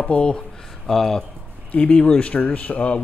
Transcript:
Couple EB roosters.